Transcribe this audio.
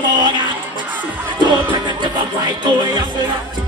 Don't take it to the right away.